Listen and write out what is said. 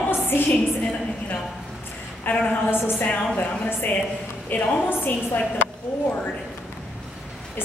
Almost seems, and you know, I don't know how this will sound, but I'm going to say it. It almost seems like the board is